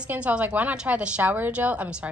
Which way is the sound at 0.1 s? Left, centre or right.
Centre.